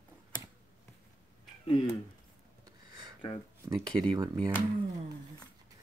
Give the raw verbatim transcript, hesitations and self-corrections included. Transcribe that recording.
Mm. Good. The kitty went meow. Mm.